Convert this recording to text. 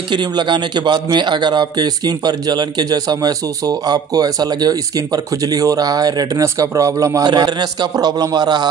Cream लगाने के बाद में अगर आपके स्किन पर जलन के जैसा महसूस हो, आपको ऐसा लगे स्किन पर खुजली हो रहा है, रेडनेस का प्रॉब्लम आ रहा।